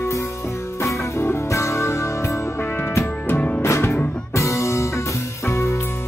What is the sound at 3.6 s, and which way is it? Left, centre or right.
Music, left.